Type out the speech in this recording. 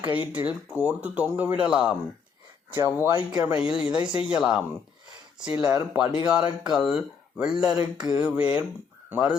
கயிற்றில் கோர்த்து தொங்கவிடலாம். செவ்வாய்க்கிழமையில் இதை செய்யலாம். சிலர் படிகாரக்கல், வெள்ளருக்கு வேர்,